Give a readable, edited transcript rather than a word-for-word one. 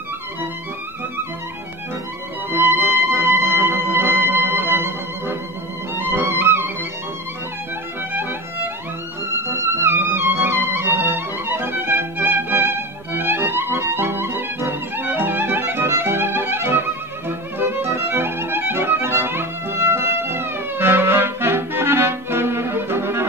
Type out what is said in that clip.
(no speech)